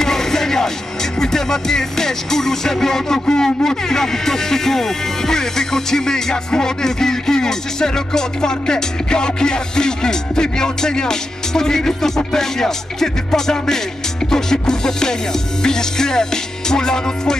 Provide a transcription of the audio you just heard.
Nie oceniaj, nie twój temat, nie jesteś guru, żeby o to móc trafić do szczegółów. My wychodzimy jak głodne wilki, oczy szeroko otwarte, gałki jak piłki. Ty mnie oceniasz, to nie wiesz, co popełniasz. Kiedy wpadamy, to się kurwo penia. Widzisz krew polaną swojej.